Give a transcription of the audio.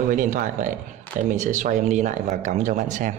Với điện thoại vậy. Đây mình sẽ xoay âm ly lại và cắm cho bạn xem.